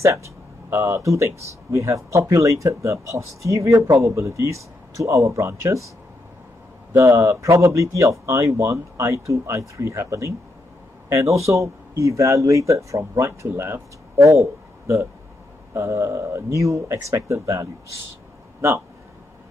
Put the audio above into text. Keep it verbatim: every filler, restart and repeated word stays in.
Except uh, two things. We have populated the posterior probabilities to our branches, the probability of I one, I two, I three happening, and also evaluated from right to left all the uh, new expected values. Now,